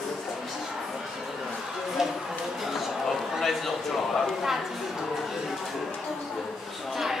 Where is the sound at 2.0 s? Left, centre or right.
Centre.